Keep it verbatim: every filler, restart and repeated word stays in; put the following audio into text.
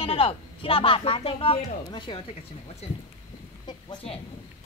No dog. She da bad man thing, dog. Let me show you. Take it to me. What's in it? What's it?